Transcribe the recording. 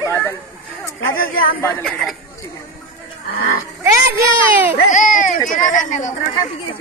बादल। बादल के बाद, ठीक है।